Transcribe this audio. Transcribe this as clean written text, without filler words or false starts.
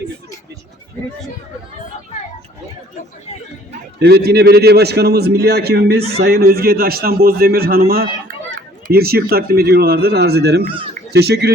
Evet, yine belediye başkanımız, milli hakimimiz Sayın Özge Daştan Bozdemir Hanım'a bir şık takdim ediyorlardır. Arz ederim. Teşekkür.